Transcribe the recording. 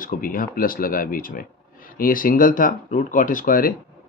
इसको भी यहाँ प्लस लगा है बीच में, ये सिंगल था root cot square ए।